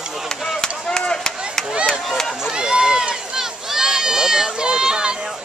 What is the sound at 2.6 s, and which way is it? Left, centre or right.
Run, centre.